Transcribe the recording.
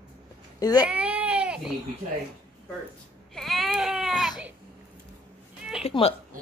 Is it? Pick him up.